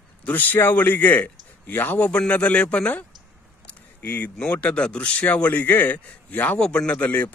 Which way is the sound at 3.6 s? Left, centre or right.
Left.